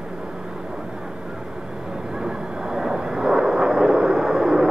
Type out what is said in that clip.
(no speech)